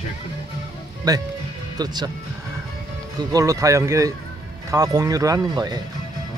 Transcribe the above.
네, 그렇죠. 그걸로 다 연결, 다 공유를 하는 거예요.